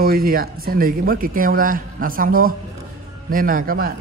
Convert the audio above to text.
Tôi gì ạ, sẽ lấy cái bớt cái keo ra là xong thôi. Nên là các bạn.